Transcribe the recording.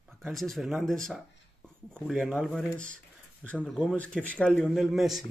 Μακάλιστερ, Φερνάντες, Χούλιαν Άλβαρες, Αλεξάνδρου Γκόμες και φυσικά Λιονέλ Μέσι.